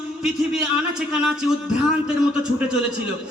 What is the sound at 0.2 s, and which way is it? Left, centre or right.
A man's voice, centre.